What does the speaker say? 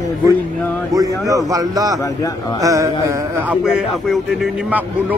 Boeing-lan, Boeing-lan, Valda. Valda, wè. Apré, ou té ni Marc Bruno.